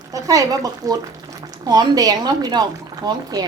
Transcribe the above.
ตะไคร้ใบมะกรูด หอมแดงเนาะพี่น้องหอมแขก